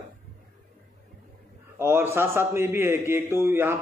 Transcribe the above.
और साथ साथ में ये भी है कि एक तो यहाँ।